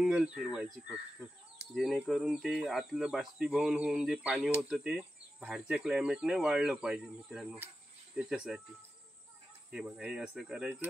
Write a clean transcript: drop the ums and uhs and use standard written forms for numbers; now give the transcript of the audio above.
Single फिरवायची फक्त, जेणेकरून ते आतलं बाष्पीभवन होऊन जे पाणी होतं ते बाहेरच्या क्लायमेटने वाळलं पाहिजे मित्रांनो. त्याच्यासाठी हे बघा, हे असं करायचं.